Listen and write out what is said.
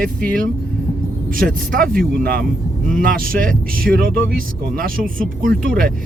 Film przedstawił nam nasze środowisko, naszą subkulturę.